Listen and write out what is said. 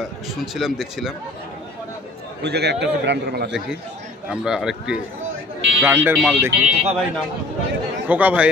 শুনছিলাম, দেখছিলাম। ওই জায়গায় একটা ব্র্যান্ডের মাল আছে। দেখি আমরা আরেকটি ব্র্যান্ডের মাল দেখি। খোকা ভাই নাম। খোকা ভাই।